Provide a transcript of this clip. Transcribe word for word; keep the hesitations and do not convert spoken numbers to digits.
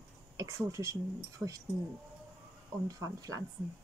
exotischen Früchten und von Pflanzen.